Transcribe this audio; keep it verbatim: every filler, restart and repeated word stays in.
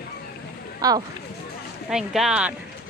Oh, thank God.